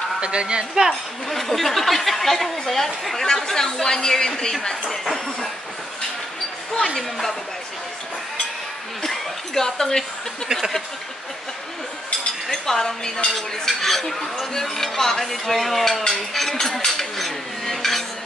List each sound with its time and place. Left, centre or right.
0.2 s speech: right
1.3 s speech: centre
7.0 s a man's voice: centre
9.0 s a sound: centre
12.6 s speech: centre
13.3 s speech: centre
16.2 s a sound: centre